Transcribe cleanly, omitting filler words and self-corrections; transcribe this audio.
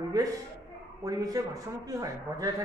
পরিবেশের ভারসাম্য কী হয়? বজায় থাকে।